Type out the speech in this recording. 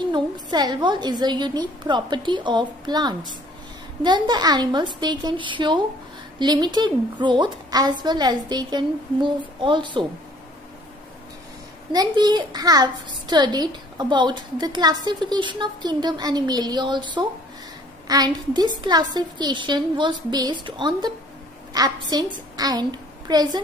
Know cell wall is a unique property of plants. Then the animals, they can show limited growth as well as they can move also. Then we have studied about the classification of kingdom Animalia also, and this classification was based on the absence and presence.